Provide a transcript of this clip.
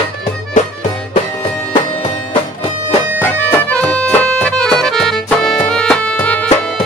(no speech)